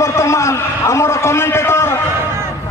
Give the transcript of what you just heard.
ବର୍ତ୍ତମାନ ଆମର କମେଣ୍ଟେଟର।